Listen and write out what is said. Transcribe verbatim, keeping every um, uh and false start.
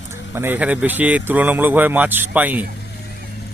মানে এখানে বেশি তুলনামূলকভাবে মাছ পাইনি।